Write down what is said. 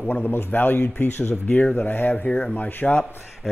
One of the most valued pieces of gear that I have here in my shop.